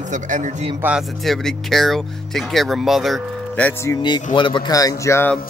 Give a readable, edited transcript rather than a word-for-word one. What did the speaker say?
Of energy and positivity. Carol taking care of her mother. That's unique, one-of-a-kind job.